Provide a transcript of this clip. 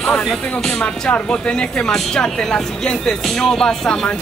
Ah, no tengo que marchar, vos tenés que marcharte en la siguiente, si no vas a manchar.